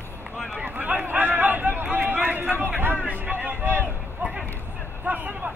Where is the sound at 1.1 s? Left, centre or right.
Right.